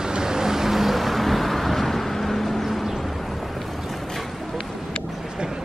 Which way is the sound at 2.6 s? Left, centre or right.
Centre.